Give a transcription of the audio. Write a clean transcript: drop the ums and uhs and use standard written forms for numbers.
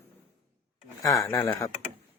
นั่นแหละครับ